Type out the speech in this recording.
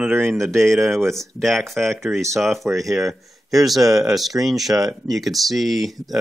Monitoring the data with DAQFactory software here. Here's a screenshot. You could see